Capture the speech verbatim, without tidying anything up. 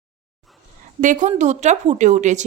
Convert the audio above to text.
দেখুন, দুধটা ফুটে উঠেছে।